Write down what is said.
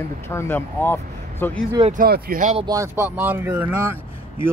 To turn them off. So easy way to tell if you have a blind spot monitor or not, you'll